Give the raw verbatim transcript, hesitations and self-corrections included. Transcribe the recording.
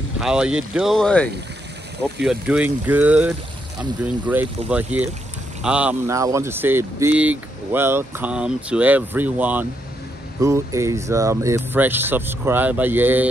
How are you doing? Hope you are doing good. I'm doing great over here. Um, now I want to say a big welcome to everyone who is um, a fresh subscriber. Yeah.